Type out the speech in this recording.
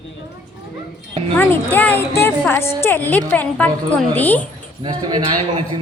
మా నిత్య అయితే ఫస్ట్ వెళ్ళి పెన్ పట్టుకుంది. నెక్స్ట్ మీ నాయకుడు.